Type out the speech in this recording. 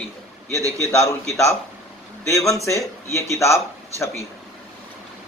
है। ये देखिए दारुल किताब देवबंद से ये किताब छपी है।